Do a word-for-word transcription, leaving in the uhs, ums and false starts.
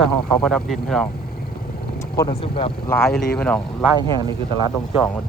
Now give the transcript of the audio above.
ของเขาประดับดินพี่น้อง คนรู้สึกแบบหลายอีหลีพี่น้องหลายแห่งนี่คือตลาดดงจ่อง.